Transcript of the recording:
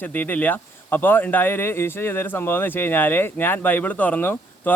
എത്തിയിട്ടില്ല. അപ്പോൾ ഉണ്ടായൊരു ഈശോ ചെയ്തൊരു സംഭവം എന്ന് വെച്ച് കഴിഞ്ഞാൽ, ഞാൻ ബൈബിൾ തുറന്നു.